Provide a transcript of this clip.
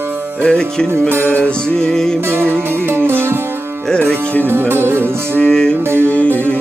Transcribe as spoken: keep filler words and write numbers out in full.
Ekilmez imiş, ekilmez imiş.